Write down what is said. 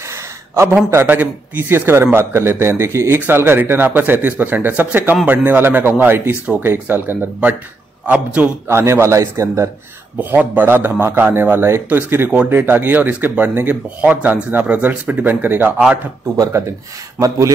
अब हम टाटा के TCS के बारे में बात कर लेते हैं। देखिए, एक साल का रिटर्न आपका 37% है, सबसे कम बढ़ने वाला मैं कहूंगा IT stock है एक साल के अंदर। बट अब जो आने वाला है इसके अंदर बहुत बड़ा धमाका आने वाला है। एक तो इसकी रिकॉर्ड डेट आ गई है और इसके बढ़ने के बहुत चांसेस हैं, आप रिजल्ट्स पे डिपेंड करेगा। 8 अक्टूबर का दिन मत भूलिए।